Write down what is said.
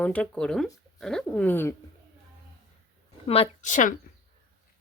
தோன்றக்கூடும், ஆனால் மீன். மச்சம்.